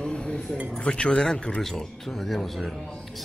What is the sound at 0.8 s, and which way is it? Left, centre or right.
Speech, left.